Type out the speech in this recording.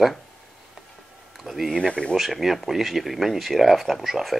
Δηλαδή είναι ακριβώς σε μια πολύ συγκεκριμένη σειρά αυτά που σου αφαίρεσε.